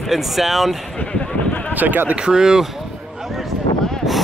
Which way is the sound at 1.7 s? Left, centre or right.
Right.